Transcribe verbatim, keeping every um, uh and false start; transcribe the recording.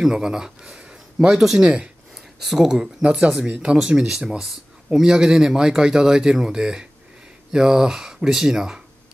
るのかな。毎年ね、すごく夏休み楽しみにしてます。お土産でね、毎回いただいているので、いやー、嬉しいな。